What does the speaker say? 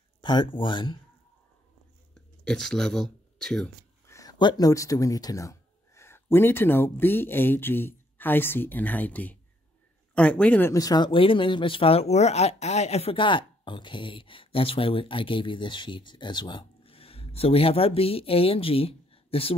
Part 1, it's level 2. What notes do we need to know? We need to know B, A, G, high C, and high D. All right, wait a minute, Miss Fowler. Wait a minute, Miss Fowler. Where I forgot. Okay, that's why I gave you this sheet as well. So we have our B, A, and G. This is